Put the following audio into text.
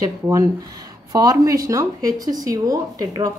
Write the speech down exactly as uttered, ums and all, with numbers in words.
Step one, formation of H C O tetra.